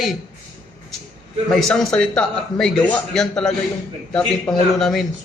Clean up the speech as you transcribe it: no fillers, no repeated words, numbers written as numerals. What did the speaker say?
May isang salita at may gawa. Yan talaga yung dating Pangulo namin.